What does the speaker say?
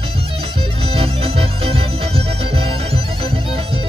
(no speech)